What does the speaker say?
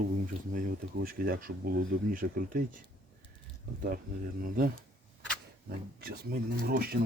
Зараз ми його такочки, як щоб було удобніше крутити. Отак, мабуть, да? Зараз мильним розчином.